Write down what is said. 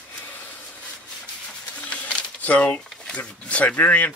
So, the Siberian